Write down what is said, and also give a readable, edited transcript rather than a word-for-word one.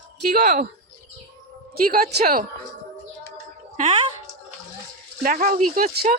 কি গো, কি করছো? হ্যাঁ, দেখাও কি করছো।